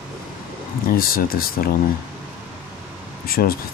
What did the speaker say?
И с этой стороны. Еще раз.